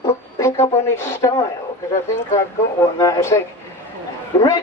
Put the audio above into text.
Pick up on his style, because I think I've got one that I think.